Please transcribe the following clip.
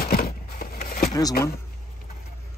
There's one.